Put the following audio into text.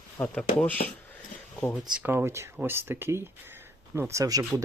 А також, кого цікавить ось такий, ну, це вже буде.